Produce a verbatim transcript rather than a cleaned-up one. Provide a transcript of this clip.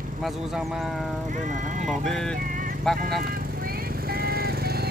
Maruyama, đây là hãng em bê ba không năm.